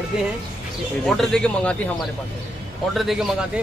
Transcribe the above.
करते हैं, ये ऑर्डर दे के मंगाते हैं हमारे पास, ऑर्डर दे के मंगाते हैं।